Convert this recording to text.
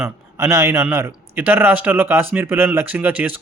అని ఆయన అన్నారు. ఇతర రాష్ట్రాల్లో కాశ్మీర్ పిల్లలను లక్ష్యంగా చేసుకు.